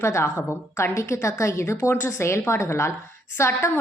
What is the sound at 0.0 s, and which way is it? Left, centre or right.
A woman's voice, left.